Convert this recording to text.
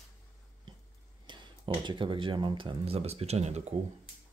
O, ciekawe, gdzie ja mam ten zabezpieczenie do kół.